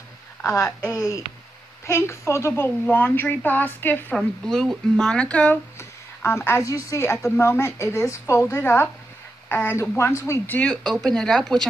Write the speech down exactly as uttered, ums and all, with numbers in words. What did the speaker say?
Uh, a pink foldable laundry basket from Blue Monaco. Um, as you see at the moment, it is folded up. And once we do open it up, which